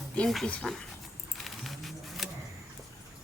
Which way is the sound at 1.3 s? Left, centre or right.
Centre.